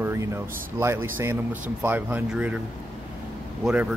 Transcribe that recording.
Or, you know, slightly sand them with some 500 or whatever.